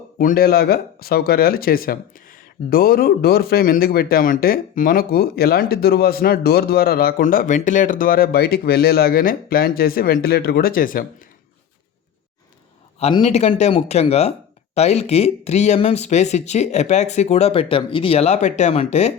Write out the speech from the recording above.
ఉండేలాగా సౌకర్యాలు చేశాం. డోర్ ఫ్రేమ్ ఎందుకు పెట్టామంటే మనకు ఎలాంటి దుర్వాసన డోర్ ద్వారా రాకుండా వెంటిలేటర్ ద్వారా బయటికి వెళ్ళేలాగానే ప్లాన్ చేసి వెంటిలేటర్ కూడా చేశాం. అన్నిటికంటే ముఖ్యంగా టైల్కి 3 mm స్పేస్ ఇచ్చి ఎపాక్సీ కూడా పెట్టాం. ఇది ఎలా పెట్టామంటే